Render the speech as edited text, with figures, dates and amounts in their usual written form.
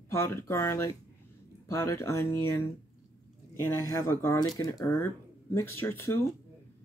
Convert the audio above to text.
Powdered garlic, powdered onion, and I have a garlic and herb mixture too.